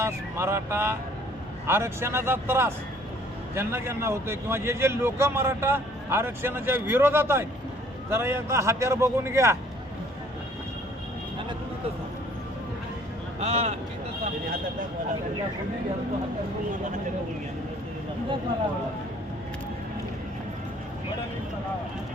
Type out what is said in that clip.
मराठा आरक्षणाचा त्रास ज्यांना ज्यांना होतोय किंवा जे जे लोक मराठा आरक्षणाच्या विरोधात आहेत, जरा एकदा हात्यार बघून घ्या. नाही, तुम्ही इथंच थांबा. हा, इथंच थांबा. हात्यार दाखवून घ्या, तो हात्यार बघून घ्या.